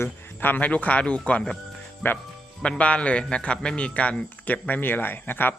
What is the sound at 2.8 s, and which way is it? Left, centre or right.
A man's voice, centre.